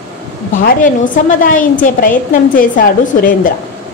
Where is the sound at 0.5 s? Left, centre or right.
Left.